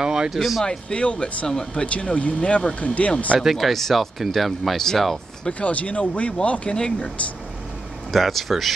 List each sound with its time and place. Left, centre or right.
0.0 s speech: centre
0.4 s speech: centre
0.7 s speech: left
3.3 s speech: centre
5.5 s speech: left
8.1 s speech: centre